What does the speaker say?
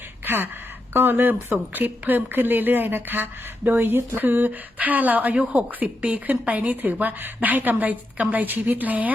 ค่ะ ก็เริ่มส่งคลิปเพิ่มขึ้นเรื่อยๆนะคะ โดยยึดคือถ้าเราอายุ 60 ปีขึ้นไปนี่ถือว่าได้กำไรชีวิตแล้ว